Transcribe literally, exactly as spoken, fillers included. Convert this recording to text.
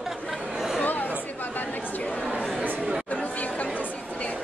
Well, I'll see about that next year. The movie you come to see today.